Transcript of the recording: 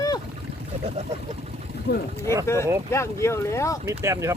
มีแต่อย่างเดียวแล้ว มีแต้มอยู่ครับ